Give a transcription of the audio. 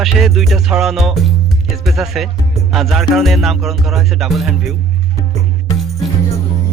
পাশে দুইটা ছড়ানো স্পেস আছে, আর যার কারণে এর নামকরণ করা হয়েছে double hand view.